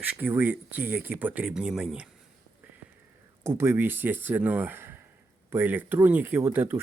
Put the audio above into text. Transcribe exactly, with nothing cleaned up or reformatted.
Шківи ті, які потрібні мені. Купив, естественно, по електроніки вот эту.